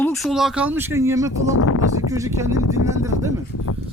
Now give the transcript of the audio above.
Soluk soluğa kalmışken yeme falan bulmaz. İlk önce kendini dinlendirir, değil mi?